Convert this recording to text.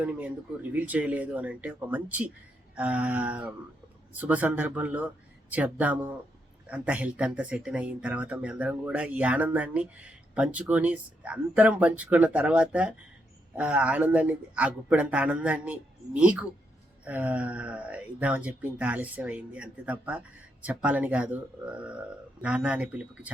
మేము ఎందుకు రివీల్ చేయలేదు అని అంటే, ఒక మంచి శుభ సందర్భంలో చెప్దాము, అంత హెల్త్ అంతా సెటిల్ అయిన తర్వాత మీ అందరం కూడా ఈ ఆనందాన్ని పంచుకొని, అందరం పంచుకున్న తర్వాత ఆనందాన్ని, ఆ గుప్పెడంత ఆనందాన్ని మీకు ఇద్దామని చెప్పి ఇంత ఆలస్యం అయింది. అంతే తప్ప చెప్పాలని కాదు. నాన్న అనే పిలుపుకి.